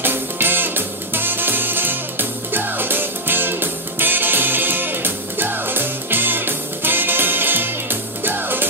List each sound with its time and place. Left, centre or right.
0.0 s music: right